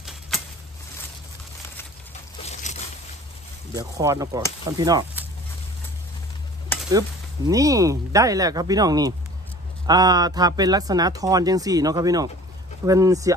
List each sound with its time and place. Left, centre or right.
2.4 s zipper: left
3.7 s speech: centre
6.9 s speech: centre